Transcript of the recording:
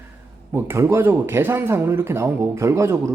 뭐 결과적으로 계산상으로 이렇게 나온 거고 결과적으로.